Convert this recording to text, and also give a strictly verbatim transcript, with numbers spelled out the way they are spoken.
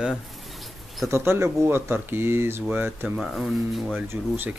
تتطلب التركيز والتمعن والجلوس.